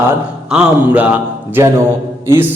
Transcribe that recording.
আমরা যেন।